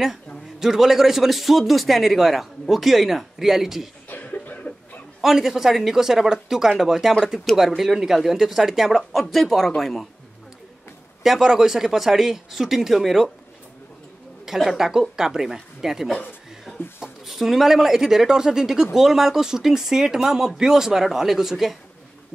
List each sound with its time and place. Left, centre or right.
0.6 s a man's voice: centre
4.1 s cough: left
5.2 s a man's voice: centre
11.2 s speech: centre
14.4 s a woman's voice: centre
17.3 s speech: centre